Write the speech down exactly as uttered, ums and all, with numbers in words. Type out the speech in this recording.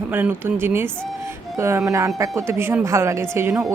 মানে নতুন জিনিস মানে আনপ্যাক করতে ভীষণ ভালো লাগে, সেই জন্য।